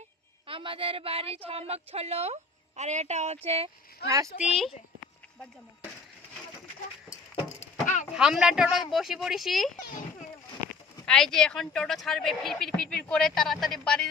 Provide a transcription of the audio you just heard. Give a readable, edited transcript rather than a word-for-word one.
আমাদের বাড়ি ছমক ছলো, আর এটা হচ্ছে ভাস্তি। আমরা টোটো বসে পড়েছি। এই যে এখন টোটো ছাড়বে, ফিরফির ফিরফির করে তাড়াতাড়ি বাড়ি।